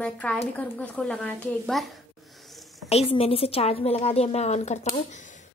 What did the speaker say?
मैं ट्राई भी करूँगा इसको लगा के एक बार। गाइस मैंने इसे चार्ज में लगा दिया, मैं ऑन करता हूँ।